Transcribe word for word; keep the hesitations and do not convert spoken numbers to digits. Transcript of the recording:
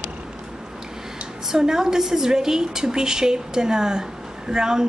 So now this is ready to be shaped in a round.